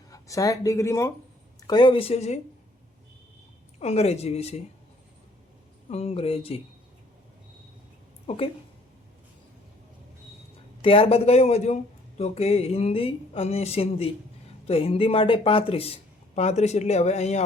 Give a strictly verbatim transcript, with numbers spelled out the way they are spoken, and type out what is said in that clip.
સાઠ ડિગ્રીમાં કયો વિષય છે? અંગ્રેજી વિષય, અંગ્રેજી. ઓકે, ત્યારબાદ કયું વધ્યું? તો કે હિન્દી અને સિંધી. તો હિન્દી માટે પાંત્રીસ, પાંત્રીસ એટલે હવે અહીંયા.